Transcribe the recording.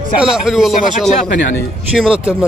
لا حلو والله ما شاء الله. يعني شيء مرتب ما.